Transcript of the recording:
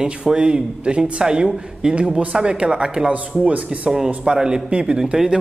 A gente saiu e ele derrubou, sabe aquelas ruas que são uns paralelepípedos? Então ele